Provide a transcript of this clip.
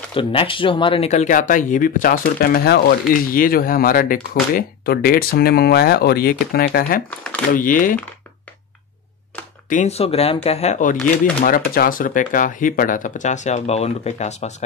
तो नेक्स्ट जो हमारा निकल के आता है ये भी 50 रुपये में है। और ये जो है हमारा देखोगे तो डेट्स हमने मंगवाया है और ये कितने का है, मतलब ये 300 ग्राम का है और ये भी हमारा 50 रुपये का ही पड़ा था, 50 या 52 रुपये के आसपास का।